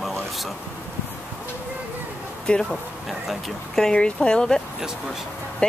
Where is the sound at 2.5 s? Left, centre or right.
Left.